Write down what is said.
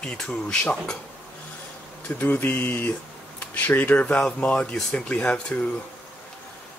P2 shock. To do the Schrader valve mod, you simply have to